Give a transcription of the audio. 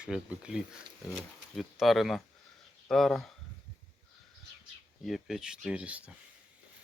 Що якби відтарена тара є 5400.